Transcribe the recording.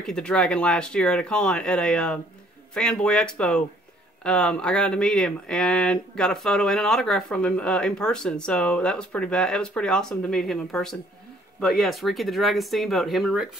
Ricky the Dragon last year at a con, at a Fanboy Expo. I got to meet him and got a photo and an autograph from him in person. So that was pretty bad. It was pretty awesome to meet him in person. But yes, Ricky the Dragon Steamboat, him and Ric